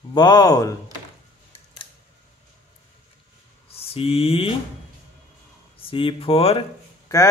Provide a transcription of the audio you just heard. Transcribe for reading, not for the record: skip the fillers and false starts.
Ball. C, C for cat.